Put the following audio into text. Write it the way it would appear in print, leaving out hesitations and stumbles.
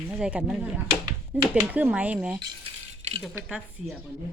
มาใส่กันมันเหลี่ยมมันสิเป็นคือไหมแหม จะไปตัดเสียก่อนดิ